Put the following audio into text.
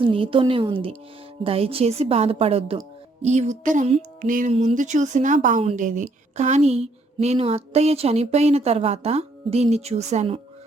నీతోనే ఉంది. దయచేసి బాధపడొద్దు. ఈ ఉత్తరం నేను ముందు చూసినా బావుండేది. కానీ నేను అత్తయ్య చనిపోయిన తర్వాత దీన్ని చూశాను.